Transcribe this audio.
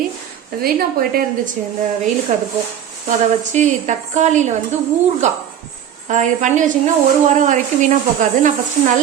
வீணாக போயிட்டே இருந்துச்சு இந்த வெயிலுக்கு அதுக்கும். ஸோ அதை வச்சு தக்காளியில் வந்து ஊறுகாய் இது பண்ணி வச்சிங்கன்னா ஒரு வாரம் வரைக்கும் வீணாக போகாது. நான் ஃபஸ்ட்டு.